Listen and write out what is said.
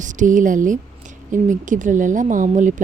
ಸ್ಟೀಲಲ್ಲಿ. ಇನ್ನು ಮಿಕ್ಕಿದ್ರಲ್ಲೆಲ್ಲ ಮಾಮೂಲಿ.